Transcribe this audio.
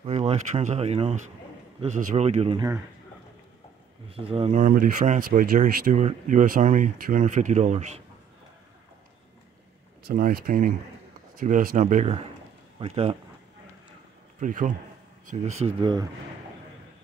The way life turns out, you know. This is a really good one here. This is Normandy, France by Jerry Stewart, U.S. Army, $250. It's a nice painting. It's too bad it's not bigger, like that. Pretty cool. See, this is the